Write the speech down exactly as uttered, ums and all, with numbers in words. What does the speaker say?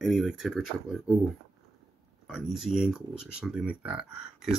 Any like tip or trip, like, oh, uneasy ankles or something like that. Because